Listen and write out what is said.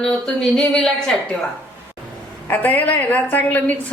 तुम्ही नेहमी लक्षात ठेवा. आता याला आहे ना चांगलं मिक्स.